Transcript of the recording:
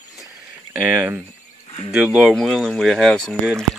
And good Lord willing, we'll have some good